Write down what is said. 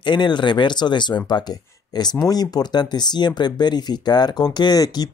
en el reverso de su empaque. Es muy importante siempre verificar con qué equipo